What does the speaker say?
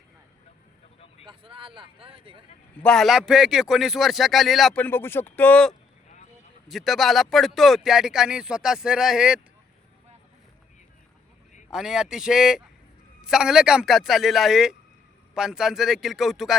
भालाफेक 19 वर्षाखालील आपण बघू शकतो, जिथं भाला पडतो त्या ठिकाणी स्वतः सर आहेत आणि अतिशय चांगलं कामकाज चाललेलं आहे. पंचांचं देखील कौतुक आहे.